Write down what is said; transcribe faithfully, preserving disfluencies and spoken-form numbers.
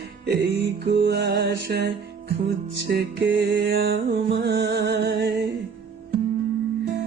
এই কুয়াশায় খুঁজছে কে আমায়।